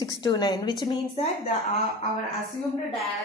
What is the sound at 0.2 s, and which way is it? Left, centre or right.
A woman's voice, centre.